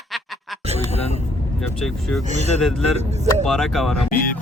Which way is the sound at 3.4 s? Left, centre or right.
Centre.